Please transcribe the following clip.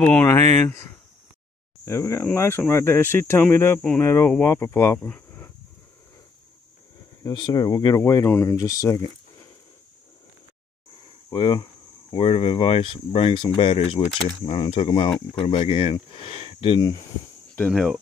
On our hands. Yeah, we got a nice one right there. She tummied up on that old whopper plopper. Yes, sir. We'll get a weight on her in just a second. Well, word of advice, bring some batteries with you. I done took them out and put them back in. Didn't help.